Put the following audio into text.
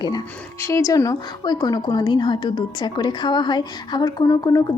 না। সেই জন্য ওই কোনো কোনো দিন হয়তো দুধ চা করে খাওয়া হয়, আবার কোনো কোনো।